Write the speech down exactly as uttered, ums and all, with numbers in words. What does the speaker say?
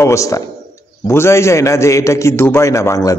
অবস্থা, বোঝাই যায় না যে এটা কি দুবাই না বাংলাদেশ।